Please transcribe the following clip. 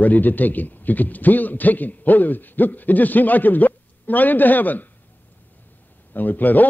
Ready to take him. You could feel him take him. Oh, look, it just seemed like it was going right into heaven. And we played, oh,